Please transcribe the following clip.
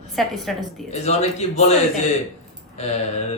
Sad status দিয়েছে। এই যে অনেকে বলে যে।